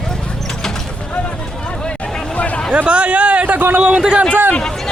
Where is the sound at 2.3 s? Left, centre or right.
Left.